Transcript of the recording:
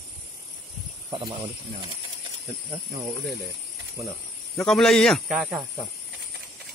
Pak tamat mana? Hah? No, udah deh. Mana? Nyoe ka mulai ya? Ka, ka, ka.